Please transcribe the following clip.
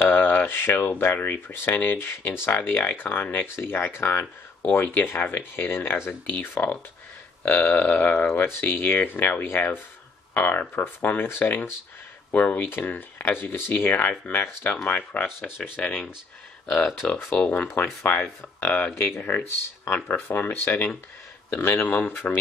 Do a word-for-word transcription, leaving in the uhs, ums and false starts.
Uh, show battery percentage inside the icon, next to the icon, or you can have it hidden as a default. Uh, let's see here. Now we have our performance settings where we can, as you can see here, I've maxed out my processor settings uh, to a full one point five uh, gigahertz on performance setting. The minimum for me